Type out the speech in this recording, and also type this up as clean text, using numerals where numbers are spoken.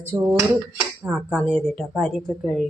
ചോറ് ആക്കാമെന്ന് കരുതിയിട്ട്. അപ്പോൾ അരിയൊക്കെ കഴുകി.